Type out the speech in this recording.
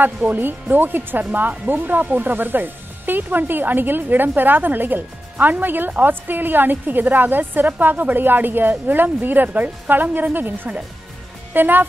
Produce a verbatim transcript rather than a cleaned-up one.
கோலி, ரோஹித் சர்மா, பும்ரா போன்றவர்கள் T twenty அணியில் இடம்பெறாத நிலையில் அண்மையில் ஆஸ்திரேலிய அணிக்கு எதிராக சிறப்பாக விளையாடிய இளம் வீரர்கள் களம் இறங்குகின்றனர்.